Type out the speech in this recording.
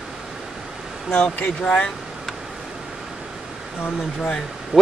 Now, okay, drive. Now I'm in drive.